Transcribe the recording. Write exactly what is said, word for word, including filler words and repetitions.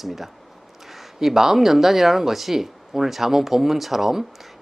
이 마음 연단이라는 것이 오늘 잠언 본문처럼.